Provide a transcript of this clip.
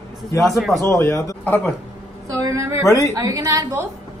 Ya se pasó, ya. Arre pues. So remember, Ready? Are you gonna add both?